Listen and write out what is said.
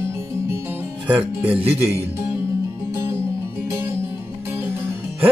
Fert belli değil.